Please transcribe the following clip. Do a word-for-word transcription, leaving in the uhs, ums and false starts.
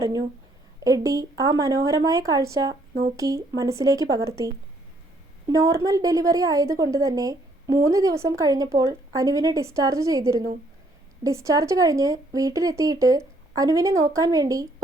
പറഞ്ഞു. എഡ്ഡി ആ മനോഹരമായ കാഴ്ച നോക്കി മനസ്സിലേക്ക് പകർത്തി. നോർമൽ ഡെലിവറി ആയതുകൊണ്ട് തന്നെ മൂന്ന് ദിവസം കഴിഞ്ഞപ്പോൾ അനുവിനെ ഡിസ്ചാർജ് ചെയ്തിരുന്നു. ഡിസ്ചാർജ് കഴിഞ്ഞ് വീട്ടിലെത്തിയിട്ട് അനുവിനെ നോക്കാൻ വേണ്ടി.